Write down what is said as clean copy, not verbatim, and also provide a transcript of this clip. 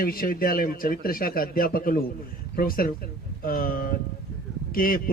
విశ్వవిద్యాలయం చరిత్ర శాఖ అధ్యాపకులు ప్రొఫెసర్ కె.